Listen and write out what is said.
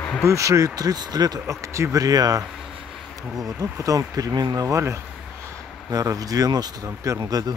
Бывшие 30 лет октября. Вот. Ну, потом переименовали, наверное, в 91 году.